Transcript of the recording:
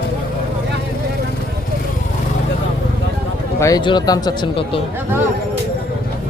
ভাই, এই জোড়ার দাম চাচ্ছেন কত?